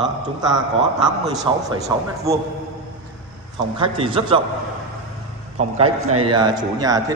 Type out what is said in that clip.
Đó, chúng ta có 86,6 mét vuông. Phòng khách thì rất rộng. Phòng khách này chủ nhà thiết.